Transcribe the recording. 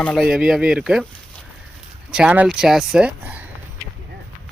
நல்லா ஹெவியாகவே இருக்குது. Channel chase.